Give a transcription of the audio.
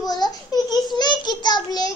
बोला, ये किसने किताब ले?